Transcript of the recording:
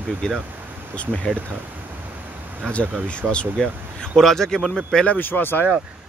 पे गिरा तो उसमें हेड था। राजा का विश्वास हो गया और राजा के मन में पहला विश्वास आया।